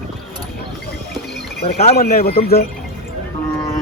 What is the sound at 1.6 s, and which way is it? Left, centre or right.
Speech, left.